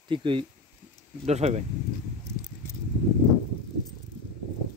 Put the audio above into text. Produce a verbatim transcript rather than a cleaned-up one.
ঠিক ওই ডর পাইবেন।